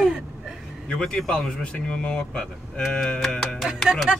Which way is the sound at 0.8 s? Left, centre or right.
Centre.